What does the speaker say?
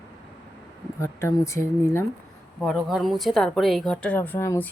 ঘরটা মুছে নিলাম, বড় ঘর মুছে তারপরে এই ঘরটা সবসময় মুছি।